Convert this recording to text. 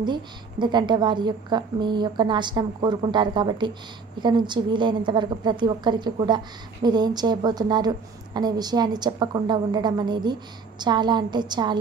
ఎందుకంటే వారి యొక్క మీ యొక్క నాశనం కోరుకుంటారు కాబట్టి ఇక నుంచి వీలైనంత వరకు ప్రతి ఒక్కరికి కూడా మీరు ఏం చేయబోతున్నారు అనే విషయాన్ని చెప్పకుండా ఉండడం అనేది చాలా అంటే చాలా.